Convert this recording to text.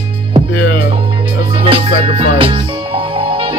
Yeah, that's another sacrifice.